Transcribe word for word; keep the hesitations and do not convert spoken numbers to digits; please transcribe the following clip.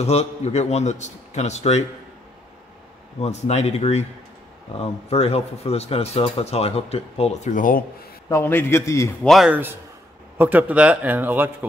The hook, you'll get one that's kind of straight, one's ninety degree. Um, very helpful for this kind of stuff. That's how I hooked it, pulled it through the hole. Now we'll need to get the wires hooked up to that and electrical.